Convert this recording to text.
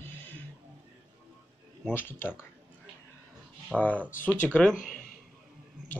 Может и так. Суть игры.